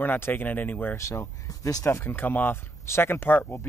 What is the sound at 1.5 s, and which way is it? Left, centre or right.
Speech, left.